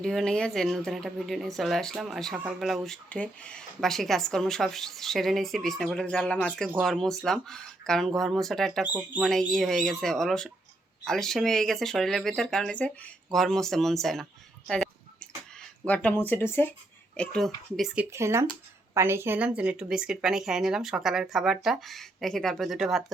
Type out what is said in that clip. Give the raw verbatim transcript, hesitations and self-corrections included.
Video নিয়ে যে নতুন একটা ভিডিও নিয়ে চলে আসলাম। আর সকালবেলা উঠে বাসি কাজকর্ম সব সেরে নিয়েছি, বিছানা করে জ্বাললাম, আজকে ঘর মুছলাম, কারণ ঘর মোছাটা একটা খুব মানে ইয়ে হয়ে গেছে, অলস আলস্যমি হয়ে গেছে শরীরের ভিতর, কারণ যে ঘর মুছতে মন চায় না। তাই ঘরটা মুছে টুছে একটু বিস্কিট খেলাম, পানি খেলাম, যেন একটু বিস্কিট পানি খেয়ে নিলাম সকালের খাবারটা রেখে তারপর দুটো ভাত।